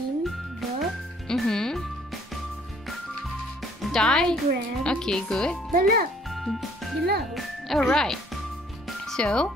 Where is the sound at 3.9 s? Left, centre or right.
Centre.